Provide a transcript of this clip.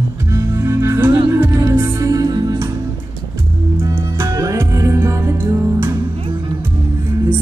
Couldn't let us see us waiting by the door. The